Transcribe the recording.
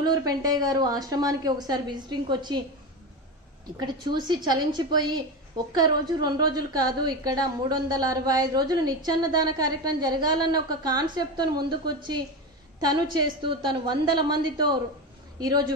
పెంటయ్య గారు ఆశ్రమానికి ఒకసారి విజిటింగ్కి వచ్చి ఇక్కడ చూసి చలించిపోయి ఒక్క రోజు రెండు రోజులు కాదు, ఇక్కడ 365 రోజులు నిత్యాన్నదాన కార్యక్రమం జరగాలన్న ఒక కాన్సెప్ట్తో ముందుకొచ్చి తను చేస్తూ తను వందల మందితో ఈరోజు.